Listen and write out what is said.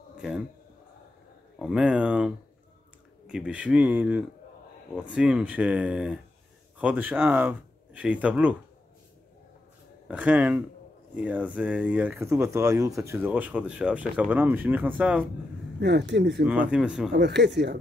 כן. אומר, כי בשביל רוצים שחודש אב, שיתאבלו. לכן, אז כתוב בתורה יורצייט שזה ראש חודש אב, שהכוונה משנכנס אב, ממעטים בשמחה. ממעטים בשמחה. אבל חצי אב.